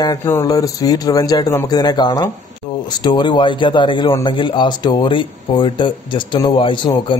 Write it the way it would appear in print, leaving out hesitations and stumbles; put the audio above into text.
ആയിട്ടുള്ള ഒരു sweet revenge ആയിട്ട് നമുക്കിതിനെ കാണാം. സോ സ്റ്റോറി വായിക്കാത്ത ആരെങ്കിലും ഉണ്ടെങ്കിൽ ആ സ്റ്റോറി പോയിട്ട് ജസ്റ്റ് ഒന്ന് വായിച്ചു നോക്കുക.